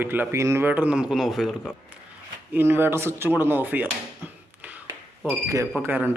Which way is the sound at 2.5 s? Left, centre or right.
Right.